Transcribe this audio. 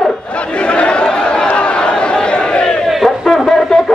छत्तीसगढ़ के।